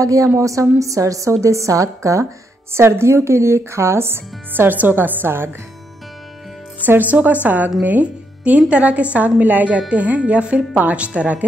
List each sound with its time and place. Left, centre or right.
0.0 s a woman's voice: right
2.7 s speech: right
7.0 s speech: right